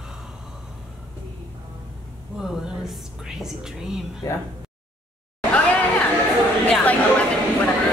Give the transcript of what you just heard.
Whoa, that was a crazy dream. Yeah. Oh yeah. It's like 11, whatever.